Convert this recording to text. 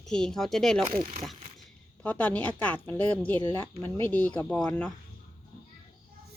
ทีเขาจะได้ระอุจ้ะ เพราะตอนนี้อากาศมันเริ่มเย็นแล้ว มันไม่ดีกับบอนเนาะ